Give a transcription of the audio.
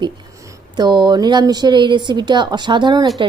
তো নিরামিষের এই রেসিপিটা অসাধারণ একটা।